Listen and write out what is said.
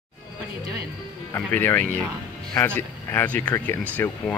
What are you doing? I'm videoing you. How's your cricket and silk wine?